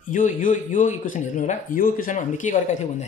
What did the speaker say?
यो equation हेर्नु होला। यो इक्वेसनमा हामीले के गरेका थियौँ भन्दाखेरि।